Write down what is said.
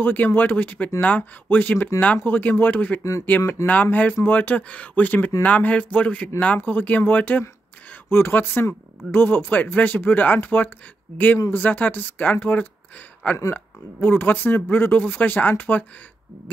Korrigieren wollte, wo ich dich mit dem Namen, wo ich dir mit dem Namen korrigieren wollte, wo ich dir mit dem Namen helfen wollte, wo ich dir mit dem Namen helfen wollte, wo ich mit dem Namen korrigieren wollte, wo du trotzdem doofe, freche, blöde Antwort gegeben gesagt hattest, geantwortet, wo du trotzdem eine blöde, doofe, freche Antwort.